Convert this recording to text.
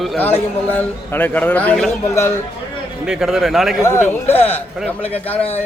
நாளைக்கும் பொங்கல். நாளைக்கு கடை திறப்பீங்களா? நாளைக்கும் பொங்கல். இன்றைய கடை திற நாளைக்கு கூட்டு உண்டு. நம்மளுக்கு.